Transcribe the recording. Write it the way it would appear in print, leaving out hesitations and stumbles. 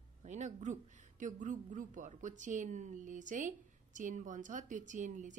होइन, ग्रुप, त्यो ग्रुपहरूको चेनले चाहिँ चेन बन्छ। त्यो चेनले चाहिँ।